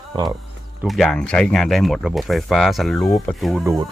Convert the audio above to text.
ก็ทุกอย่างใช้งานได้หมดระบบไฟฟ้าซันรูฟประตูดูด